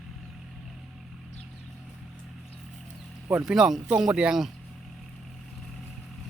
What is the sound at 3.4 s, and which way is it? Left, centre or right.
Speech, centre.